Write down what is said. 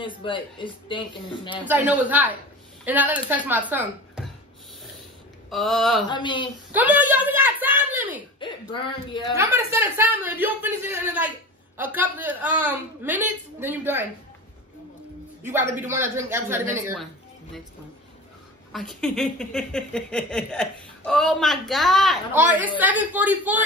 But it's stink and it's nasty. I know it's hot. And I let it touch my tongue. I mean, come on, y'all. We got a time limit. It burned, yeah. I'm gonna set a time limit. If you don't finish it in like a couple of minutes, then you're done. You about to be the one that drink apple cider vinegar. Next one. I can't. Oh my God. All right, it's 7:44.